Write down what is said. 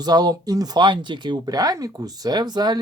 Загалом інфантики упрямікус — це взагалі.